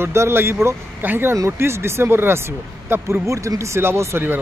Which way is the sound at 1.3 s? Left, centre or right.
Right.